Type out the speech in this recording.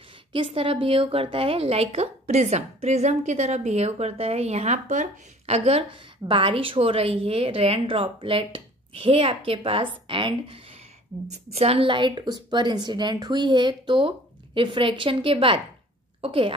किस तरह बिहेव करता है? Like अ prism, prism की तरह बिहेव करता है। यहाँ पर अगर बारिश हो रही है, रेन ड्रॉपलेट है आपके पास एंड सनलाइट उस पर इंसिडेंट हुई है, तो रिफ्रैक्शन के बाद, ओके।